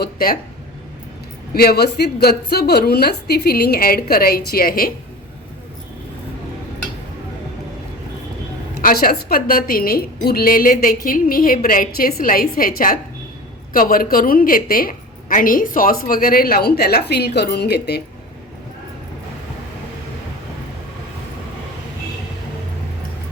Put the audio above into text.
त्यात व्यवस्थित गच्च भरूनच ती फिलिंग ॲड करायची आहे. अशाच पद्धतीने उरलेले देखील मी हे ब्रेडचे स्लाइस ह्याच्यात कवर करून घेते आणि सॉस वगैरे लावून त्याला फिल करून घेते.